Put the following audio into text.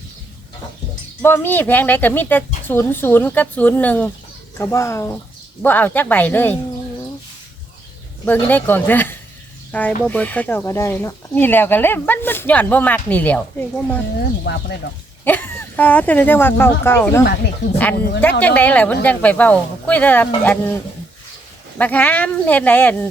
บ่มีแผงใดก็มีแต่00กับ01 ก็บ่เอา บ่เอาจักใบเลย เบิ่งอยู่ในกล่องซะ ขายบ่เบิดเขาเจ้าก็ได้เนาะ นี่แล้วก็เลยมันย้อนบ่มักนี่แหล้ว เลขบ่มัก เออหมูว่าบ่ได้ดอก ค่ะจะได้จังว่าเก่าๆเนาะ มักเด็ก อันจักจังใดล่ะเพิ่นจังไปเว้าคุยแต่อันบักหามเฮ็ดไดอัน